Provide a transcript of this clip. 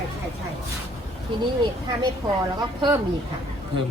ใช่ใช่ ทีนี้ถ้าไม่พอเราก็เพิ่มอีกค่ะ เพิ่ม